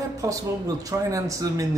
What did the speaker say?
Where possible, we'll try and answer them in